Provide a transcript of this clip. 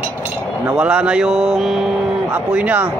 Nawala na yung apoy niya.